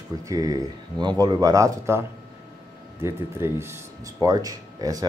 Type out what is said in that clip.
Porque não é um valor barato, tá? DT3 Sport, essa é